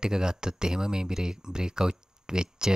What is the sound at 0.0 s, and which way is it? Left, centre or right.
Speech, centre.